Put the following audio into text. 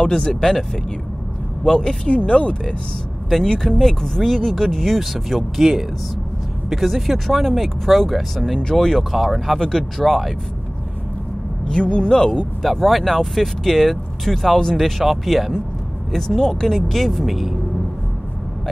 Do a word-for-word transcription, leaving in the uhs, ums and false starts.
Does it benefit you? Well, if you know this, then you can make really good use of your gears. Because if you're trying to make progress and enjoy your car and have a good drive, you will know that right now fifth gear, two thousand-ish R P M is not gonna give me